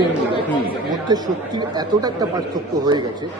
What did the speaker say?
মধ্যে শক্তির এতটা একটা পার্থক্য হয়ে গেছে।